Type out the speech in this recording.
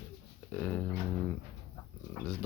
Z